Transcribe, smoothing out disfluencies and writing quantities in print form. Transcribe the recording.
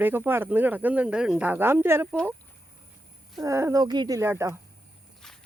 ഇവിടെയൊക്കെ പടർന്ന് കിടക്കുന്നുണ്ട്, ഉണ്ടാകാം ചിലപ്പോൾ, നോക്കിയിട്ടില്ല കേട്ടോ.